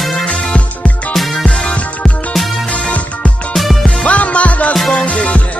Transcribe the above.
Mama kaSibongile.